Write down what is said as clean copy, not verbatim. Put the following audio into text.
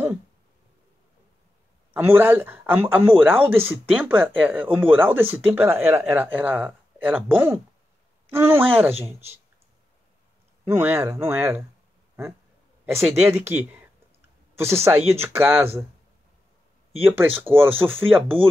A moral desse tempo, o moral desse tempo era bom? Não, não era, gente. Não era, não era. Né? Essa ideia de que você saía de casa, ia para a escola, sofria bullying,